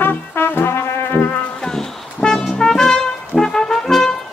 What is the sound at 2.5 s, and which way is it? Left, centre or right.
Trumpet, centre.